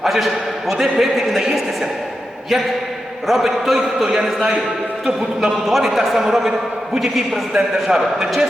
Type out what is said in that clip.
Адже ж води пити і наїстися, як робить той, хто, я не знаю, хто на будові, так само робить будь-який президент держави. Не чисто.